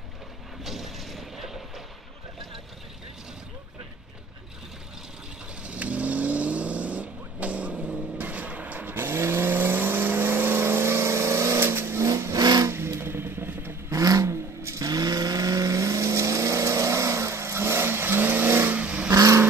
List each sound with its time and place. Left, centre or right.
0.7 s a sound: centre
5.6 s vehicle: right
8.9 s vehicle: right
11.6 s vehicle: right
13.8 s vehicle: right
18.7 s vehicle: right
19.0 s vehicle: right